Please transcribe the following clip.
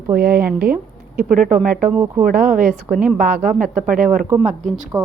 పోయాయండి. ఇప్పుడు టొమాటో కూడా వేసుకుని బాగా మెత్తపడే వరకు మగ్గించుకోవాలి.